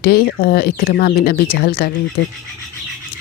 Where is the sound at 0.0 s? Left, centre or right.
Left.